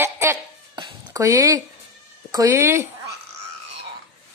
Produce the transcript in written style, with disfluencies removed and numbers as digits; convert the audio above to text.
Ek. Khawi khawi.